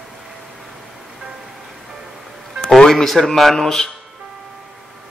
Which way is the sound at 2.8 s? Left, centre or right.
Centre.